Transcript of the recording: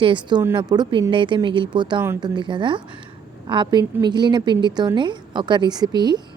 చేస్తూ ఉన్నప్పుడు పిండి అయితే మిగిలిపోతూ ఉంటుంది కదా, ఆ మిగిలిన పిండితోనే ఒక రెసిపీ.